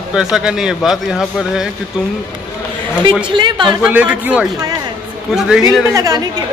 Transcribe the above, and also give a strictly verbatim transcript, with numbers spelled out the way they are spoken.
पैसा का नहीं है बात, यहाँ पर है कि तुम हमको हमको पिछले बार का पाँच सौ लेके क्यों आई है, खाया है वो कुछ दे ही नहीं बिल में रही है तुम। लगाने के लिए।